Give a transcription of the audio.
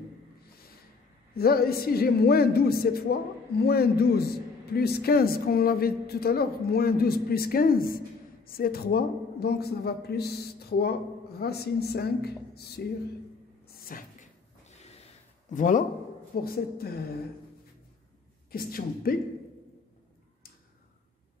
Là, ici, j'ai moins 12 cette fois. Moins 12 plus 15, comme on l'avait tout à l'heure. Moins 12 plus 15, c'est 3. Donc, ça va plus 3 racine 5 sur 5. Voilà pour cette question B.